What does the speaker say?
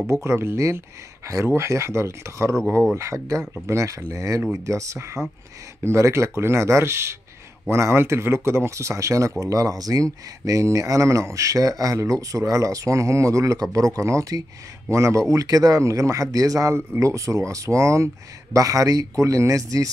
بكره بالليل هيروح يحضر التخرج هو والحاجة، ربنا يخليها له ويديها الصحة. بنبارك لك كلنا يا درش، وأنا عملت ال vlog ده مخصوص عشانك والله العظيم، لأن أنا من عشاق أهل الأقصر وأهل اسوان، هم دول اللي كبروا قناتي. وأنا بقول كده من غير ما حد يزعل، الأقصر واسوان بحري كل الناس دي.